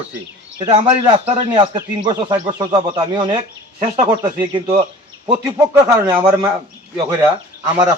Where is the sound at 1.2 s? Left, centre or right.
Centre.